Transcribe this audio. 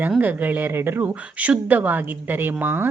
ಅಂಗಗಳೆರಡೂ ಶುದ್ಧವಾಗಿದ್ದರೆ ಮಾತ್ರ.